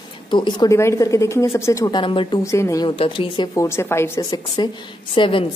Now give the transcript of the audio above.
तो इसको डिवाइड करके देखेंगे, सबसे छोटा नंबर 2 से नहीं होता, 3 से, 4 से, 5 से, 6 से, 7।